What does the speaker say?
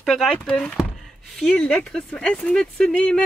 Bereit bin, viel Leckeres zu essen mitzunehmen.